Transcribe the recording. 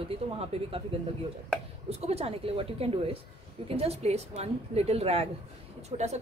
होती है, तो वहाँ पे भी काफ़ी गंदगी हो जाती है। उसको बचाने के लिए what you can do is you can just place one little rag, छोटा सा।